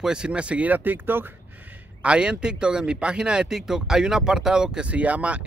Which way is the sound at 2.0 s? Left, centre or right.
Centre.